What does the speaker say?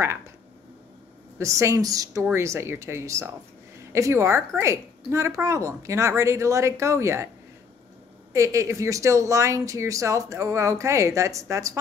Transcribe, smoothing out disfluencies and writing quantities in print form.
Crap. The same stories that you tell yourself. If you are, great, not a problem. You're not ready to let it go yet. If you're still lying to yourself, oh, okay, that's